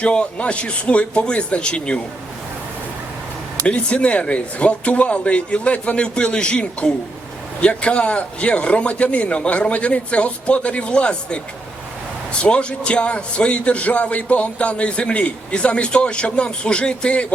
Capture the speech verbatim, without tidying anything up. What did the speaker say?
Що наші слуги по визначенню, міліціонери, зґвалтували і ледве не вбили жінку, яка є громадянином, а громадянин – це господар і власник свого життя, своєї держави і Богом даної землі. І замість того, щоб нам служити,